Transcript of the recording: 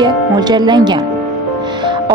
Mo'ljallangan.